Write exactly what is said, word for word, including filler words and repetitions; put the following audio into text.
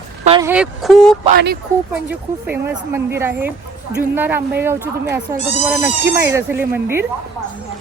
पण हे खूप आणि खूप म्हणजे खूप फेमस मंदिर आहे. जुन्नर आंबेगावचे तुम्ही असाल तर तुम्हाला नक्की माहीत असेल हे मंदिर.